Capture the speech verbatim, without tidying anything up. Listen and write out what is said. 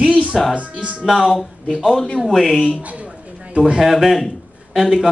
Jesus is now the only way to heaven. And the